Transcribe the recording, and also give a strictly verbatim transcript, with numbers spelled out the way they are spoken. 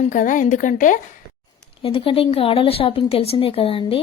కదా, ఎందుకంటే ఎందుకంటే ఇంకా ఆడవాళ్ళ షాపింగ్ తెలిసిందే కదా అండి.